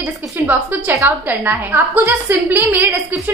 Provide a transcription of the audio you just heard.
Description box को checkout करना है। आपको जस्ट सिंपली मेरे डिस्क्रिप्शन